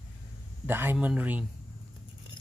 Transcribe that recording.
Diamond ring.